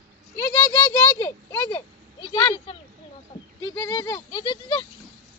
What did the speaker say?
এই যে এই যে এই যে এই যে এই যে এই যে দে দে দে দে দে দে দে।